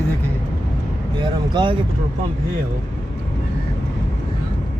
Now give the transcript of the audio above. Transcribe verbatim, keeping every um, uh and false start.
देखें यार, हम कहा कि पेट्रोल पंप है वो।